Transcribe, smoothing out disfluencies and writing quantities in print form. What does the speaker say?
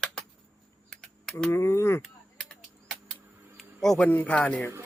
โอ้เพิ่นพาเนี่ย